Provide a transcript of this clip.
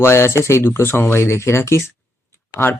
আছে, সেই দুটো সমবায় দেখে রাখিস। আর।